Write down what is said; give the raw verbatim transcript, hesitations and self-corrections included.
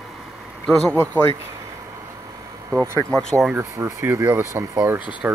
Doesn't look like it'll take much longer for a few of the other sunflowers to start.